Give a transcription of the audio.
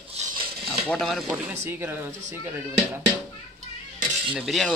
நான் போட்ட மாதிரி போட்டிங்கன்னா சீக்கிரம் வச்சு சீக்கிரம் ரெடி பண்ணிடலாம். இந்த பிரியாணி.